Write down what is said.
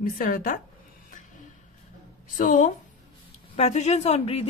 मिसळतात. So pathogens on breathing.